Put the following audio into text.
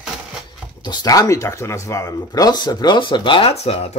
Tostami, tak to nazwałem. No proszę, proszę, baca. To